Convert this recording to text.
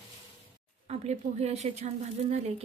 आपले पोहे असे छान भाजून झाले की.